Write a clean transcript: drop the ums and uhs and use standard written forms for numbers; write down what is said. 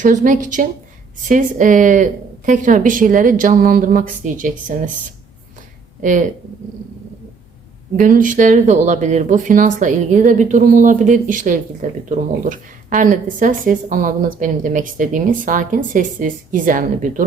Çözmek için siz tekrar bir şeyleri canlandırmak isteyeceksiniz. Gönül işleri de olabilir. Bu finansla ilgili de bir durum olabilir, işle ilgili de bir durum olur. Her ne dese siz anladınız benim demek istediğimi. Sakin, sessiz, gizemli bir durum.